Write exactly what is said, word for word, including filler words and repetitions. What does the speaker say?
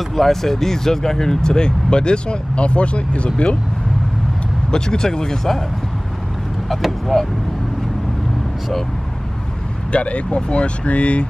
Like I said, these just got here today. But this one, unfortunately, is a build. But you can take a look inside. I think it's locked. So, got an eight point four inch screen.